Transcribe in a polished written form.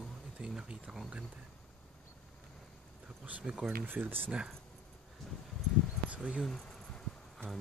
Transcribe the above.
Ito yung nakita ko. Ang ganda. Tapos may cornfields na. So yun.